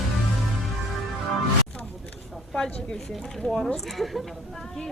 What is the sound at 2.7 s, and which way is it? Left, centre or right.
Speech, left.